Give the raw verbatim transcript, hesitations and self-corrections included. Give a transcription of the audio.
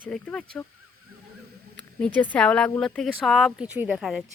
দেখতে পাচ্ছ, নিচের শ্যাওলাগুলোর থেকে সব কিছুই দেখা যাচ্ছে।